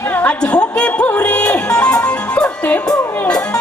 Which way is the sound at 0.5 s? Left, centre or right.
Centre.